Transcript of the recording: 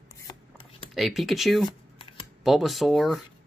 A Pikachu, Bulbasaur,